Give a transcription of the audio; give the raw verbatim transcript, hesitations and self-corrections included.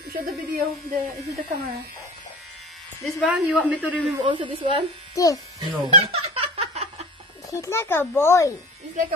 Show the video. The, show the camera. This one, you want me to remove also this one? This. No. He's like a boy. It's like a